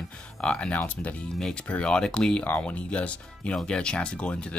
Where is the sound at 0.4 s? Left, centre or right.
Centre.